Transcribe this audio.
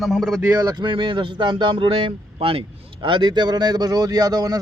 પ્રપદ્યે લક્ષ્મી મે દશતામ તામ ઋણે પાણી આદિત્ય વર્ણે તપસોદ યાદવ.